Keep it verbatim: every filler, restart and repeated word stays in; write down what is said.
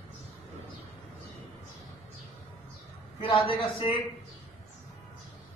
फिर आ जाएगा सेक।